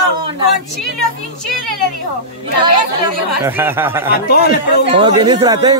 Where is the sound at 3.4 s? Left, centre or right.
Centre.